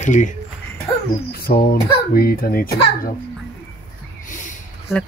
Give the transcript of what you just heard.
Thorn weed I need to get rid of. Look.